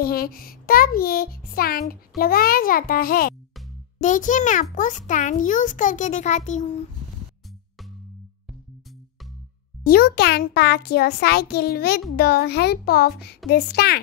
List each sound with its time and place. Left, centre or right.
0.0 s a child's voice: left
9.8 s a child's voice: left